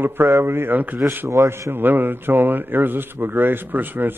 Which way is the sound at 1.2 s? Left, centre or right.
Right.